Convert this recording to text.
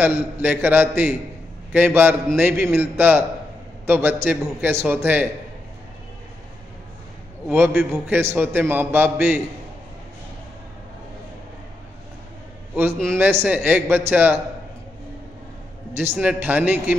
लेकर आती। कई बार नहीं भी मिलता तो बच्चे भूखे सोते, वो भी भूखे सोते, माँ बाप भी। उनमें से एक बच्चा जिसने ठानी कि।